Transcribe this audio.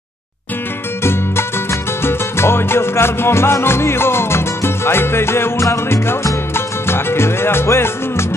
Oye, Oscar Molano, mijo, ahí te llevo una rica, oye, pa' que vea pues.